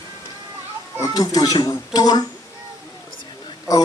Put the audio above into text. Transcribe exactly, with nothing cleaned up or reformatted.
Ak tupchosiekuk tugul.